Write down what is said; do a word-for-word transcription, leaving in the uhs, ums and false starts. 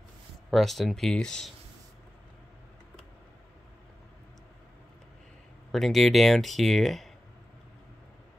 Rest in peace. We're gonna go down here.